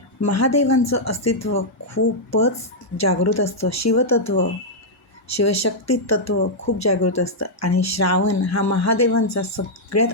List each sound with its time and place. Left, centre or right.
0.3 s speech: left